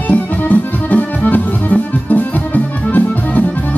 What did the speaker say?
(no speech)